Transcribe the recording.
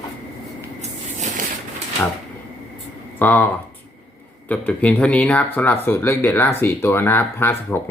ครับ ก็ จบเพียงเท่านี้นะครับสำหรับสูตรเลขเด็ดล่าง 4 ตัวนะครับ56